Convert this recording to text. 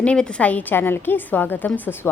With Sai ఛానల్కి స్వాగతం, సుస్వాగతం.